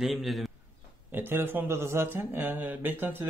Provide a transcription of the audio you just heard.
Dedim. Telefonda da zaten beklentileri.